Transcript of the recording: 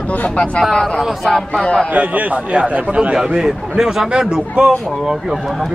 Itu tempat sampah. Taruh sampah pada tempatnya. Perlu gawe. Ini sampean dukung. Oh, iki.